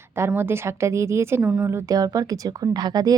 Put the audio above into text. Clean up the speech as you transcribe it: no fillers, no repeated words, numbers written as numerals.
তার মধ্যে শাকটা দিয়ে দিয়েছে। নুন হলুদ দেওয়ার পর কিছুক্ষণ ঢাকা দিয়ে।